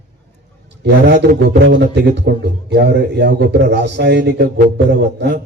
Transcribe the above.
ಯಾರಾದ್ರೂ ಗೊಬ್ಬರವನ್ನ ತೆಗೆದುಕೊಂಡು, ಯಾವ ಗೊಬ್ಬರ, ರಾಸಾಯನಿಕ ಗೊಬ್ಬರವನ್ನ.